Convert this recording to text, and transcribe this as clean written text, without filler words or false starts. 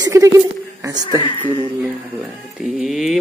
Gini gini. Astagfirullahaladzim.